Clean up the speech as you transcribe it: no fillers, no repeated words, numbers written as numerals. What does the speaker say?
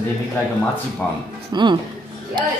They make like a marzipan.